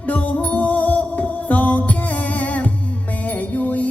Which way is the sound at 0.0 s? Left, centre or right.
Left.